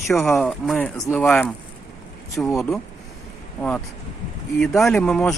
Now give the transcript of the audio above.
Чого ми зливаємо цю воду. От. І далі ми можемо.